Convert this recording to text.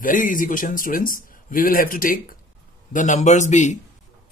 Very easy question, students. We will have to take the numbers be.